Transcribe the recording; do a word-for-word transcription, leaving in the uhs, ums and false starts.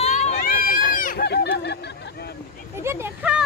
এতিয়া দেখা।